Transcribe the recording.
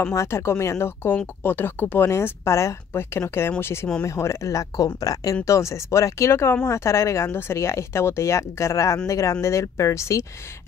Vamos a estar combinando con otros cupones para pues que nos quede muchísimo mejor la compra. Entonces, por aquí lo que vamos a estar agregando sería esta botella grande, grande del Percy.